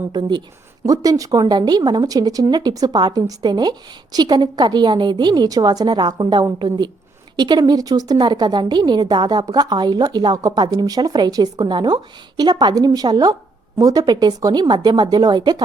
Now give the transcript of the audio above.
ఉంటుంది. గుర్తుంచుకోండి, మనము చిన్న చిన్న టిప్స్ పాటించితేనే చికెన్ కర్రీ అనేది నీచు వాసన రాకుండా ఉంటుంది. ఇక్కడ మీరు చూస్తున్నారు కదండి, నేను దాదాపుగా ఆయిల్లో ఇలా ఒక 10 నిమిషాలు ఫ్రై చేసుకున్నాను. ఇలా 10 నిమిషాల్లో మూత పెట్టేసుకొని మధ్య మధ్యలో అయితే